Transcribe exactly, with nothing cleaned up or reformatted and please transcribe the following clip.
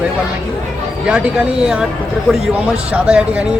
वाल्मिकी या ठिकाणी या टोकरेकोळी युवा मंच शहादा या ठिकाणी.